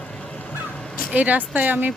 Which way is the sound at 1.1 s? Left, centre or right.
Right.